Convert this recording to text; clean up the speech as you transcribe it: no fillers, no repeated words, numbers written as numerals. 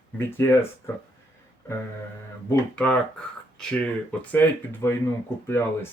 BTS, Бултак чи оцей під війну куплялись.